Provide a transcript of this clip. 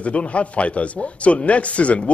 They don't have fighters. So next season,